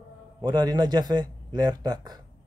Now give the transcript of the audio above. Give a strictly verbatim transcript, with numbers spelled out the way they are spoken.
Moo tax dina jafe leer tàkk.